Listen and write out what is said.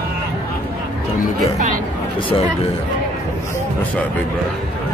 Time to go. Fine. It's all good. What's up, big bro?